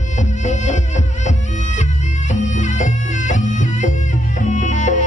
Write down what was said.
(no speech)